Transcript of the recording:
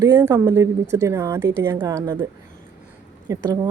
ഇത്രയും കമ്മൽ ഒരുമിച്ചിട്ട് ഞാൻ ആദ്യമായിട്ട് ഞാൻ കാണുന്നത്. എത്ര.